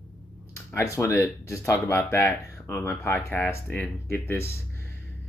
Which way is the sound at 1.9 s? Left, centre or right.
Left.